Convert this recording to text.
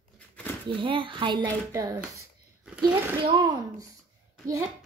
ये है हाइलाइटर्स, ये है क्रेयॉन्स, ये है।